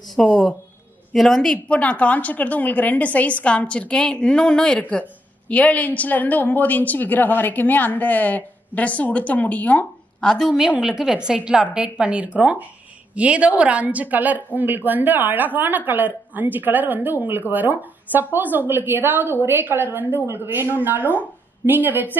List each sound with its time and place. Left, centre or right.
0.2 s a woman's voice: centre
10.2 s a woman's voice: centre; by 22.1 s right